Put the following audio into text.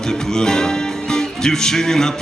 Плила, дівчині на.